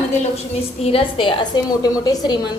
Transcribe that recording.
लक्ष्मी स्थिर असते असे मोठे मोठे श्रीमंत.